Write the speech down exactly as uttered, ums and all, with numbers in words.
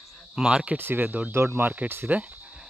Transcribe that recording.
Markets ಇವೆ, ದೊಡ್ಡ ದೊಡ್ಡ ಮಾರ್ಕೆಟ್ಸ್ ಇದೆ.